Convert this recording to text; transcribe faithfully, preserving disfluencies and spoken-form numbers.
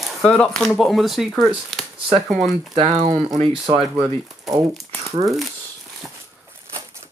Third up from the bottom were the secrets. Second one down on each side were the ultras.